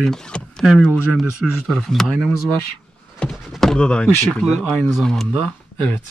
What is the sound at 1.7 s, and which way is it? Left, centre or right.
Speech, centre.